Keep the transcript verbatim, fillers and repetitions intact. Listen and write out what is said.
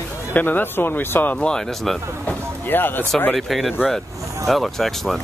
And then that's the one we saw online, isn't it? Yeah, that's That somebody right. painted red. That looks excellent.